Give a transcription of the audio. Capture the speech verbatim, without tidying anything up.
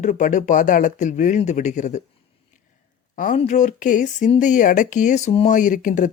படு பாதாளத்தில் வீழ்ந்து விடுகிறது. ஆன்றோர்க்கே சிந்தையை அடக்கியே சும்மா இருக்கின்ற.